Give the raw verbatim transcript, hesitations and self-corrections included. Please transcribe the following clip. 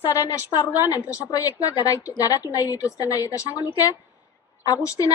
Esparruan enpresa proiektuak garaitu, garatu nahi dituztenei. Eta esango nuke Agustin.